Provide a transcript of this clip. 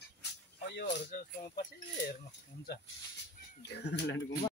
अब योहरू चाहिँ पछि हेर्नु हुन्छ।